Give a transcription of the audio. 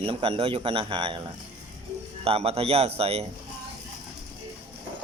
นำกันเด้อ อยู่คณะหานั่นล่ะ ตามอัธยาศัย